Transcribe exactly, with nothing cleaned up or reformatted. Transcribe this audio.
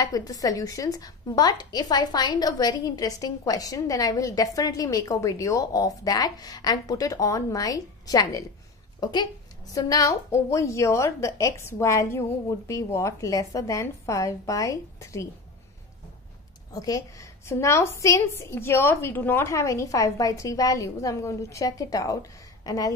With the solutions, but if I find a very interesting question, then I will definitely make a video of that and put it on my channel. Okay, so now over here the x value would be what? Lesser than five by three. Okay, so now since here we do not have any five by three values, I'm going to check it out and I'll